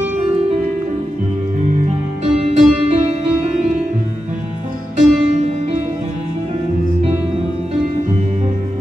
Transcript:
(no speech)